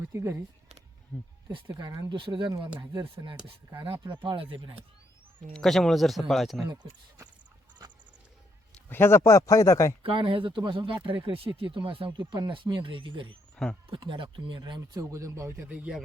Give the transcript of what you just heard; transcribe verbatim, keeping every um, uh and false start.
होती घरी. हं. तसं काय आणि दुसरं जनावर नाही, जरसं नाही तसं काय, आणि आपला पाळायचं बी नाही. कशामुळे जरसं पाळायचं नाही? नकोच. ह्याचा पा- फायदा काय? का नाही ह्याचं तुम्हाला सांगतो, अठरा एकर शेती आहे, तुम्हाला सांगतो पन्नास मेन ती घरी. हां. पुतण्या लागतो मेन, आम्ही चौघ जण भाऊ, त्यात एक.